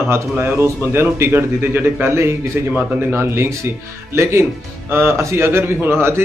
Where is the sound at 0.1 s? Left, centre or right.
Right.